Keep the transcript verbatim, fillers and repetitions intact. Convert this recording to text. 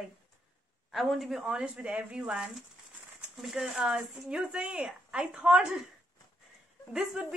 I want to be honest with everyone because uh, you say I thought this would be.